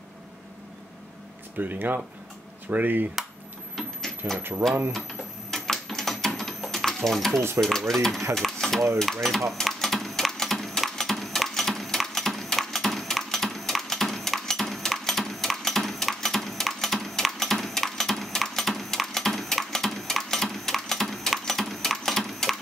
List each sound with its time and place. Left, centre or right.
1.6 s speech: right
4.4 s speech: right
5.5 s a sound: centre
7.1 s speech: centre
8.4 s cash register: centre
8.9 s speech: centre
9.5 s a sound: centre